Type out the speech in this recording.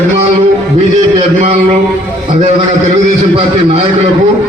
అభిమానులు, బీజేపీ అభిమానులు, అదేవిధంగా తెలుగుదేశం పార్టీ నాయకులకు.